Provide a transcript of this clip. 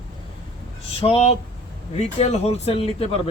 সব retail wholesale নিতে পারবেন।